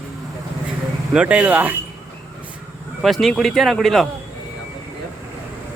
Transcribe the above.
ಲೋಟ ಇಲ್ವಾ? ಫಸ್ಟ್ ನೀನು ಕುಡಿತೀಯ, ನಾ ಕುಡಿಲೋ?